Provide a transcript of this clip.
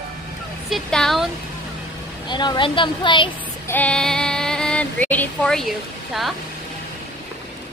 Sit down in a random place and read it for you. 자.